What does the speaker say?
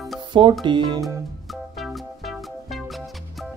14.